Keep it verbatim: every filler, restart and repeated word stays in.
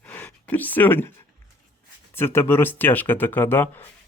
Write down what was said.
Персюня. Це в тебе розтяжка така, да?